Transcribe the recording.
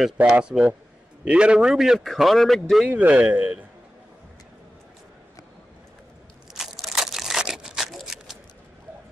As possible. You got a ruby of Connor McDavid.